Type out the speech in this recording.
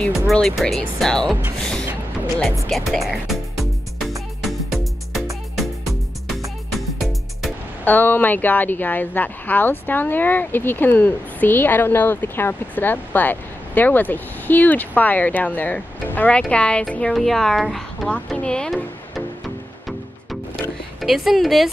Really pretty, so let's get there. Oh my god, you guys, that house down there, if you can see, I don't know if the camera picks it up, but there was a huge fire down there. All right guys, here we are walking in. Isn't this